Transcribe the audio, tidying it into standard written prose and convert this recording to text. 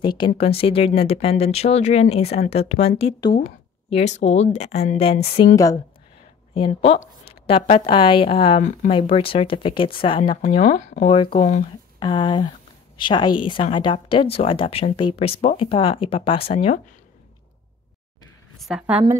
They can considered na dependent children is until 22 years old and then single. Ayan po. Dapat ay may birth certificate sa anak nyo or kung siya ay isang adopted, so adoption papers po, ipapasa nyo. Sa family.